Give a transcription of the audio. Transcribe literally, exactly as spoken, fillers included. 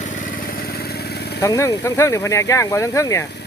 ทั้งเทิงทั้งเทิงเนี่ยแผนกย่างบ่ทั้งเทิงเนี่ย